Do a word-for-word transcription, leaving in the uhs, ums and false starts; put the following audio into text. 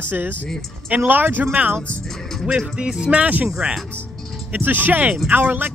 In large amounts with these smash and grabs. It's a shame. Our elected